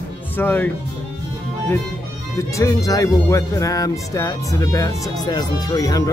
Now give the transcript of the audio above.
So the turntable with an arm starts at about 6,300.